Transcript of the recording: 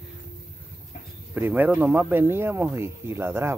Primero nomás veníamos y ladraba.